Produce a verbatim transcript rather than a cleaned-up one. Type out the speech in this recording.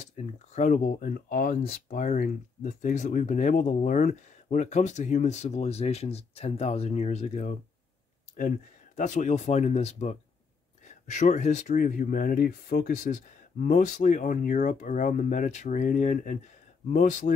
Incredible and awe-inspiring the things that we've been able to learn when it comes to human civilizations ten thousand years ago. And that's what you'll find in this book. A Short History of Humanity focuses mostly on Europe around the Mediterranean and mostly